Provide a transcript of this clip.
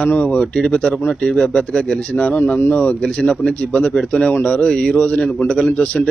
నేను టీడీపీ తరఫున టీడీపీ అభ్యర్థిగా గెలిచినాను. నన్ను గెలిచినప్పటి నుంచి ఇబ్బంది పెడుతూనే ఉన్నారు. ఈ రోజు నేను గుంతకల్ నుంచి వస్తుంటే.